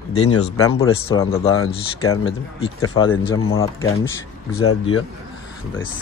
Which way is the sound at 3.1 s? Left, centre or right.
Left.